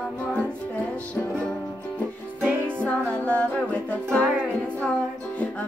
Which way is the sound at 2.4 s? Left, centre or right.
Centre.